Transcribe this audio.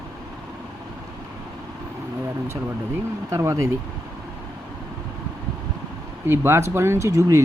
6 నిమిషాలు పడ్డది. తర్వాత ఇది బాచుపల్లి నుంచి జూబ్లీ.